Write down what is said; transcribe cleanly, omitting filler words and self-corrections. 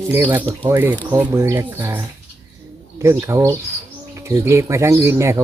เรียกว่าไปขอเลขขอเบอร์แล้วก็ ถึงเขา ถือเลขมาทางอื่นแน่เขา